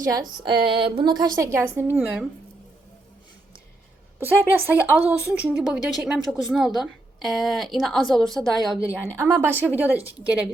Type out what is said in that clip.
Buna kaç dakika gelsin bilmiyorum. Bu sefer biraz sayı az olsun çünkü bu video çekmem çok uzun oldu. Yine az olursa daha iyi olabilir yani. Ama başka video da gelebilir.